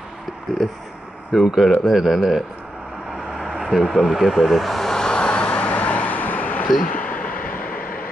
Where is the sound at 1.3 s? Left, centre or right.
Centre.